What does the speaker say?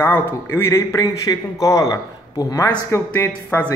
alto, eu irei preencher com cola. Por mais que eu tente fazer